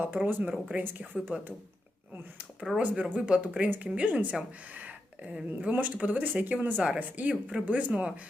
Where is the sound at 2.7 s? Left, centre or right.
Centre.